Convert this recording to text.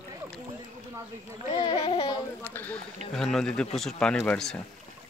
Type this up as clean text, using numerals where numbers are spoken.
এখন নদীতে প্রচুর পানি বাড়ছে।